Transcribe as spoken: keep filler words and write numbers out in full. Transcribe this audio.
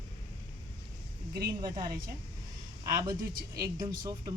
Green વધારે છે. આ બધું જ એકદમ સોફ્ટ.